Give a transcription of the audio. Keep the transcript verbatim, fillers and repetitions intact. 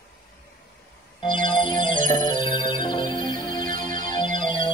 (no speech)